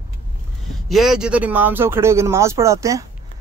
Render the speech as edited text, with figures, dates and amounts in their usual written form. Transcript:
ये जिधर इमाम साहब खड़े होकर नमाज़ पढ़ाते हैं।